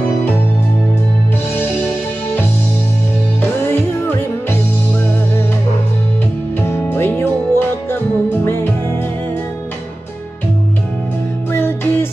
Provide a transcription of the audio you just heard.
Do you remember when you walk among men? Will Jesus